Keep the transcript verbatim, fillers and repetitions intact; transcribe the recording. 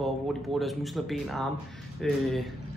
Hvor de bruger deres muskler, ben, arme. Øh,